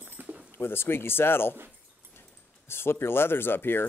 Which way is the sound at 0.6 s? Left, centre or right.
Left.